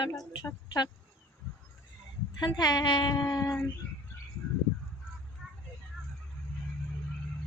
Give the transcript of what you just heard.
ทันแทน